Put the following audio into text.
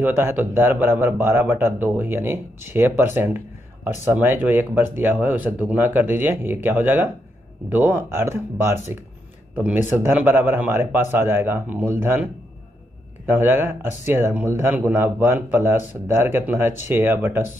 होता है, तो दर बराबर 12/2 यानी 6%, और समय जो एक वर्ष दिया हुआ है उसे दुगना कर दीजिए, ये क्या हो जाएगा 2 अर्धवार्षिक। तो मिश्रधन बराबर हमारे पास आ जाएगा मूलधन कितना हो जाएगा 80,000, मूलधन गुना 1 प्लस दर कितना है 6 बटा